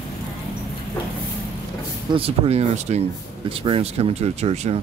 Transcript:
That's a pretty interesting experience coming to a church.